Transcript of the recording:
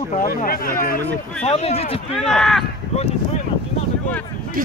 Сами идите вперед.